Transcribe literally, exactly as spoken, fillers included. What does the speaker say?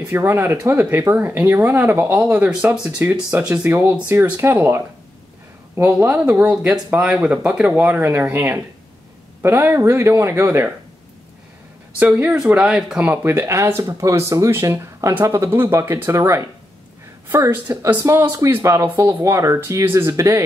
If you run out of toilet paper and you run out of all other substitutes such as the old Sears catalog? Well, a lot of the world gets by with a bucket of water in their hand, but I really don't want to go there. So here's what I've come up with as a proposed solution on top of the blue bucket to the right. First, a small squeeze bottle full of water to use as a bidet.